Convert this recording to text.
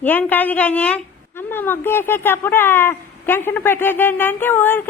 ఏం కాదు కానీ అమ్మ మొగ్గు వేసేటప్పుడు టెన్షన్ పెట్టేది ఏంటంటే ఊరికి.